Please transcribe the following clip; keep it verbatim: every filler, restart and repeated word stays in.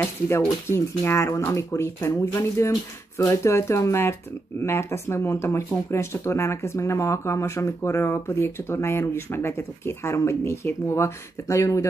Videót kint nyáron, amikor éppen úgy van időm, föltöltöm, mert, mert ezt megmondtam, hogy konkurens csatornának ez meg nem alkalmas, amikor a Podiék csatornáján úgyis meglátjátok két-három vagy négy hét múlva. Tehát nagyon úgy.